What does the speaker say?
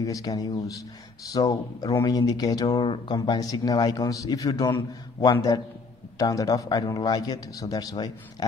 You guys can use. So roaming indicator, combine signal icons. If you don't want that, turn that off. I don't like it, so that's why.